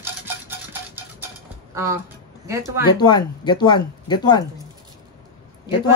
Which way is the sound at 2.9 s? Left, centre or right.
Centre.